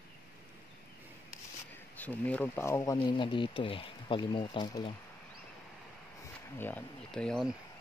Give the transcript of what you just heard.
So meron pa ako kanina dito eh, nakalimutan ko lang. Ayan, ito yon.